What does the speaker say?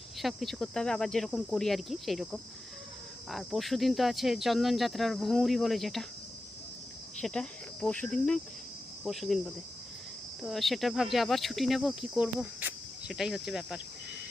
সব কিছু করতে হবে, আবার যেরকম করি আর কি সেই রকম। আর পরশু দিন তো আছে চন্দন যাত্রার ভৌরি বলে যেটা, সেটা পরশু দিন না পরশু দিন বোধহয়। তো সেটা ভাবছি আবার ছুটি নেব কি করব, সেটাই হচ্ছে ব্যাপার।